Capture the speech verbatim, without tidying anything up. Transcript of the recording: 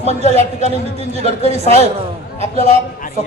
म्हणजे या ठिकाणी नितीनजी गडकरी साहेब आपल्याला.